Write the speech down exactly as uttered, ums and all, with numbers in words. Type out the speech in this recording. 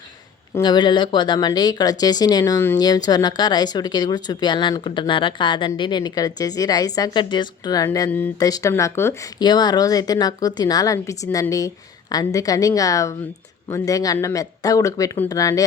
ఇంకా వీడియోలోకి పోదామండి. ఇక్కడ వచ్చేసి నేను ఏం స్వర్ణక్క రైస్ ఉడికేది కూడా చూపించాలని అనుకుంటున్నారా? కాదండి, నేను ఇక్కడ వచ్చేసి రైస్ సంకటి చేసుకుంటున్నాను అండి. అంత ఇష్టం నాకు. ఏమో ఆ రోజు అయితే నాకు తినాలనిపించిందండి. అందుకని ఇంకా ముందే ఇంకా అన్నం మెత్తగా ఉడకబెట్టుకుంటున్నాను అండి.